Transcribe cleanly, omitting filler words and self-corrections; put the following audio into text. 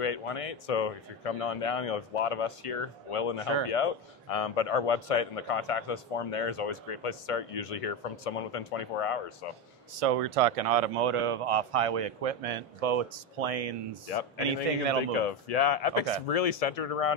2818. So if you're coming on down, you'll have a lot of us here willing to help you out. But our website and the contact us form there is always a great place to start. You usually hear from someone within 24 hours. So we're talking automotive, off-highway equipment, boats, planes, yep, anything that'll move. Of. Yeah, Epic's really centered around